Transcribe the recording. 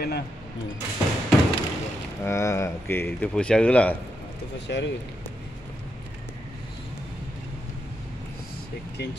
Lah. Ha, okey, itu first cara lah. Itu first cara. Second.